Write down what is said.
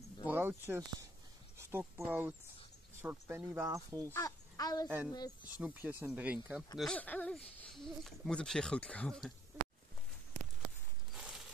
Broodjes, stokbrood, soort pennywafels en snoepjes en drinken. Dus moet op zich goed komen.